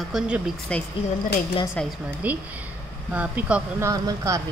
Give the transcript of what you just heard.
கொஞ்சம் big size. இது வந்து ரெகுலர் சைஸ் மாதிரி. Peacock normal carving.